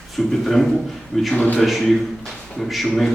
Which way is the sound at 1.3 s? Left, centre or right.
Left.